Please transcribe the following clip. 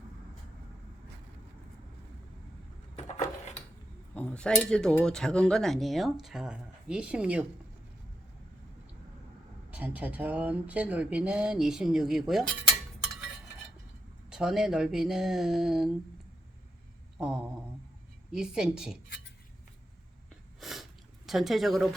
사이즈도 작은 건 아니에요. 자, 26. 전체 넓이는 26이고요. 전의 넓이는 2cm. 전체적으로.